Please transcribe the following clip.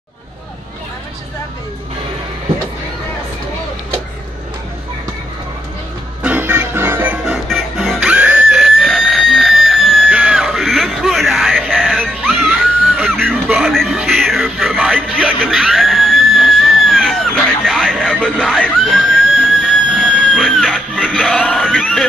How much is that baby? Oh, look what I have here. A new volunteer for my juggling act. Looks like I have a live one. But not for long.